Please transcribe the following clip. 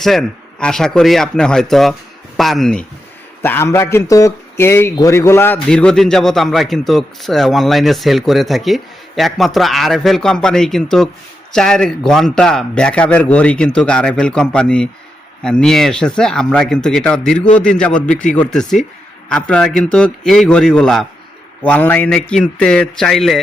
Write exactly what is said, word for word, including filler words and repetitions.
আশা করি আপনি হয়তো পাননি। তা আমরা কিন্তু এই ঘড়িগুলা দীর্ঘদিন যাবত আমরা কিন্তু অনলাইনে সেল করে থাকি। একমাত্র আরএফএল কোম্পানি কিন্তু চার ঘন্টা ব্যাকআপের ঘড়ি কিন্তু আরএফএল কোম্পানি নিয়ে এসেছে। আমরা কিন্তু এটা দীর্ঘদিন যাবত বিক্রি করতেছি। আপনারা কিন্তু এই ঘড়িগুলা অনলাইনে কিনতে চাইলে।